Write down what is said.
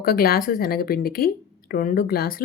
ఒక గ్లాసు శనగపిండికి 2 గ్లాసుల.